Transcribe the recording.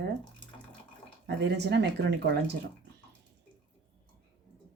அது இருந்துச்சுன்னா மெக்ரோனி குழஞ்சிரும்.